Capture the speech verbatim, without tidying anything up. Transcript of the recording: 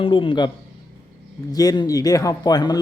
ลุ่มกับ เย็นอีกเด้เฮาปล่อยให้มัน